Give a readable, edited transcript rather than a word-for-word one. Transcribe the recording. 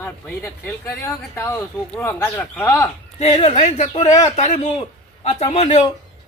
મારા ભાઈને ખેલ કર્યો કે તારો છોકરો હંગાત રખડો? તે એને લઈને જતો રહ્યો. તારે હું આ ચમન રહ્યો.